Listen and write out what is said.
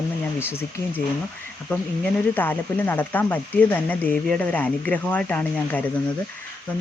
ഞാൻ വിശ്വസിക്കുകയും ചെയ്യുന്നു. അപ്പം ഇങ്ങനൊരു താലപ്പൊലി നടത്താൻ പറ്റിയത് തന്നെ ദേവിയുടെ ഒരു അനുഗ്രഹമായിട്ടാണ് ഞാൻ കരുതുന്നത്. അപ്പം.